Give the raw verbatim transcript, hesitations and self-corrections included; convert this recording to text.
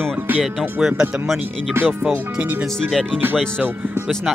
Yeah, don't worry about the money in your billfold. Can't even see that anyway, so let's not.